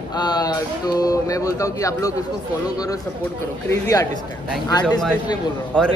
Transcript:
तो मैं बोलता हूँ कि आप लोग इसको फॉलो करो, सपोर्ट करो। क्रेजी आर्टिस्ट है। Thank you so much. Artist इसलिए बोल रहा हूँ। और।